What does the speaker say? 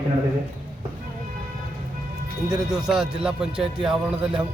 ನಡೆದಿದೆ. ಇಂದಿನ ದಿವಸ ಜಿಲ್ಲಾ ಪಂಚಾಯತಿ ಆವರಣದಲ್ಲಿ.